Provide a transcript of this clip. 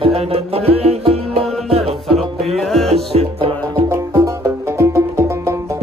أنا نايم ربي الزطا.